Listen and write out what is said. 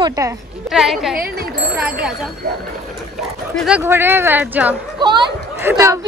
छोटा है, ट्राई कर। नहीं, दूसरा आगे आ जा। तो घोड़े में बैठ जाओ। कौन? तो।